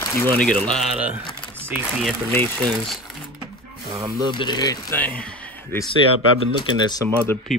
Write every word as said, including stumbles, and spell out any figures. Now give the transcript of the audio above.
You're gonna get a lot of safety informations, um, a little bit of everything. They say I've, I've been looking at some other people.